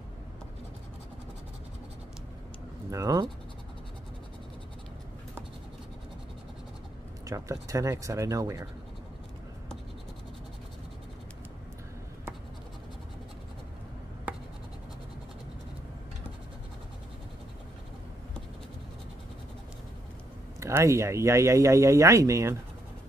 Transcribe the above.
No. Drop that 10x out of nowhere. Ay, ay, ay, ay, ay, ay, ay, man.